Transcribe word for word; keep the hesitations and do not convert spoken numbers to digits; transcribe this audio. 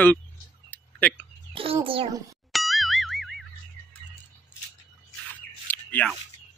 Take. Thank you. Yeah.